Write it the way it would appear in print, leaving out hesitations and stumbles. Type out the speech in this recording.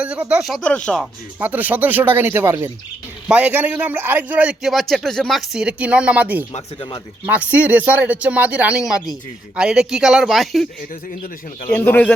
কত? 1700। মাত্র 1700 টাকা নিতে পারবেন। ভাই, এখানে কিন্তু আমরা আরেক জোড়া দেখতে পাচ্ছি, একটা হচ্ছে মাক্সি, এটা কি নর না মাদি? মাক্সিটা মাদি। মাক্সি রেসার, এটা হচ্ছে মাদি, রানিং মাদি। জি। আর এটা কি কালার ভাই? এটা হচ্ছে ইন্দোনেশিয়ান কালার। ইন্দোনেশিয়ান।